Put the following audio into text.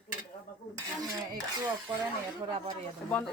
হ্যাঁ, একটু অফ করেন, এরপরে আবার ইয়ে দেন। বন্ধ।